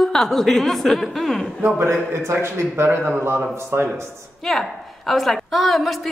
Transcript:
Alice. No, but it's actually better than a lot of stylists. Yeah, I was like, oh, it must be